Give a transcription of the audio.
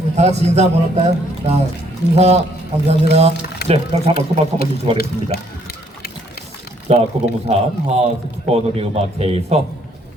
다 같이 인사 한번 할까요? 자, 인사 감사합니다. 네, 다시 한번 큰 박수 한번 주시기 바랍니다. 자, 구봉산 화스포놀이 음악회에서.